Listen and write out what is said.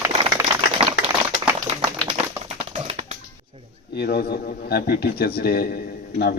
ఈరోజు happy teachers day నా.